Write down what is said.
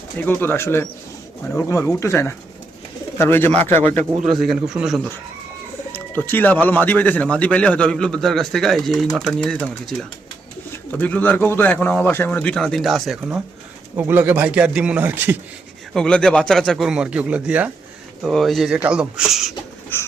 এই কবুতর আসলে মানে ওরকমভাবে উঠতে চায় না। তারপর এই যে মাকড়া কয়েকটা কবুতর আছে এখানে খুব সুন্দর সুন্দর। তো চিলা ভালো মাদি পাইতেছি না, মাদি পাইলে হয়তো বিপ্লবদার কাছ থেকে এই যে এই নটটা নিয়ে যেতাম আর কি চিলা। তো বিপ্লবদার কবুতর এখন আমার বাসায় মানে দুইটা না তিনটা আছে এখনো, ওগুলোকে ভাইকে আর দিব না আর কি, ওগুলো দিয়ে বাচ্চা কাচ্চা করবো আর কি ওগুলো দিয়া। তো এই যে কালদম।